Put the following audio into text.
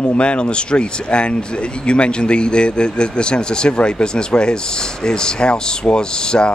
Man on the street, and you mentioned the Senator Sivrais business where his house was